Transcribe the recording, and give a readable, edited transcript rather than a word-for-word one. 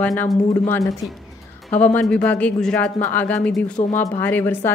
મૂડમાં નથી. હવામાન વિભાગે ગુજરાતમાં આગામી દિવસોમાં ભારે વરસાદ.